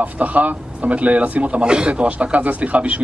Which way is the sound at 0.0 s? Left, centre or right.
Right.